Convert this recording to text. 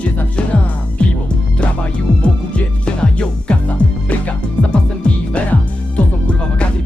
Się zaczyna. Piwo, trawa i u boku dziewczyna. Yo, kasa, bryka, zapasem giwera. To są kurwa wakacje.